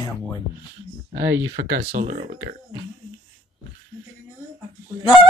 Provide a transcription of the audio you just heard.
Bueno. You forgot Solar Overgirt. No.